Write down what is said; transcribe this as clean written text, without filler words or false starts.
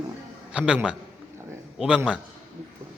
300만, 500만.